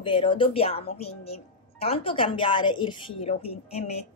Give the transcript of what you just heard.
Ovvero dobbiamo quindi tanto cambiare il filo, quindi e mettere.